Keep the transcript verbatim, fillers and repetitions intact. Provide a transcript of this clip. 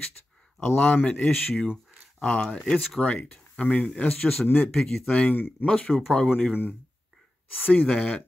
Alignment issue, uh, it's great. I mean, that's just a nitpicky thing. Most people probably wouldn't even see that.